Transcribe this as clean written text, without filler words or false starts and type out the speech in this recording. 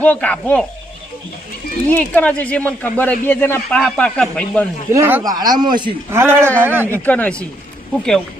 કાપો ઈ એકના જ છે, મને ખબર હે. બે જણા પાકા ભાઈ બંધ. પેલા વાડામાં છે. હાલો, હાલો, હાલો. એકન હશી. શું કેવું?